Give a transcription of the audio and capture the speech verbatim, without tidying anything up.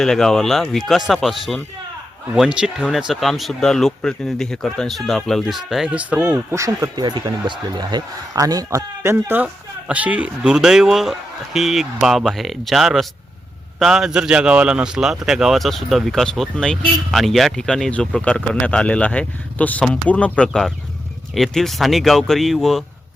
गावाला विकासापासून वंचित ठेवण्याचं कामसुद्धा लोकप्रतिनिधी हे करताना सुद्धा आपल्याला दिसत आहे. हे सर्व उपोषणकर्ते या ठिकाणी बसलेले आहे आणि अत्यंत अशी दुर्दैव ही एक बाब आहे. ज्या रस्ता जर ज्या गावाला नसला तर त्या गावाचा सुद्धा विकास होत नाही आणि या ठिकाणी जो प्रकार करण्यात आलेला आहे तो संपूर्ण प्रकार येथील स्थानिक गावकरी व.